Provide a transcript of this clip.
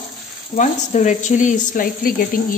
Once the red chili is slightly getting